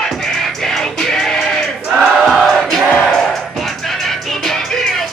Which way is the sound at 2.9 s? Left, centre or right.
Centre.